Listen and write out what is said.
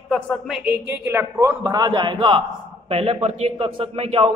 कक्षक में एक एक इलेक्ट्रॉन भरा जाएगा। पहले प्रत्येक कक्षक में क्या होगा?